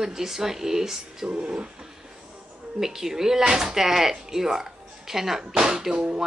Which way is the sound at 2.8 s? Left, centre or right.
Centre.